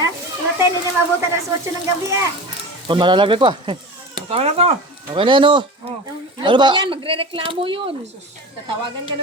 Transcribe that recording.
Matay, hindi na mabutan alas 8 ng gabi ah. Kung malalaglag pa. Tama na to. Okay na yan, oh. Ano ba? Yan, magrereklamo yun. Tatawagan ka.